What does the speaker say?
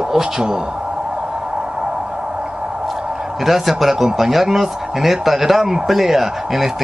8. Gracias por acompañarnos en esta gran pelea, en este